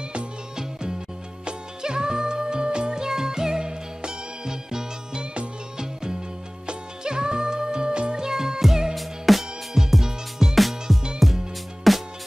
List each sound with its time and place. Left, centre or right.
1.4 s music: right
3.0 s music: centre
6.6 s music: right
8.2 s music: centre
9.8 s music: centre